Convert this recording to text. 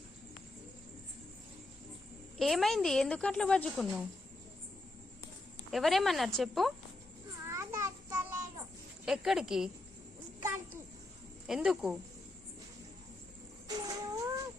ఏమైంది? ఎందుకు అట్లా బజ్జుకున్నావు? ఎవరేమన్నారు చెప్పు? ఎక్కడికి? ఎందుకు?